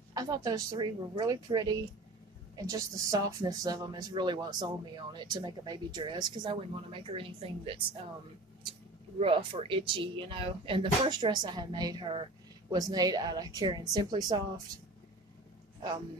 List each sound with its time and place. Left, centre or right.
0.1 s speech: centre
9.2 s speech: centre